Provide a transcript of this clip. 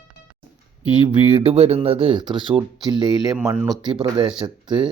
ഈ വീട് വരുന്നത് തൃശ്ശൂർ ജില്ലയിലെ മണ്ണുത്തി പ്രദേശത്ത്.